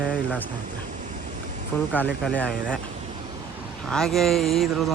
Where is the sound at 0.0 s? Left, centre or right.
Centre.